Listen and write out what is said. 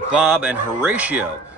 Bob and Horatio.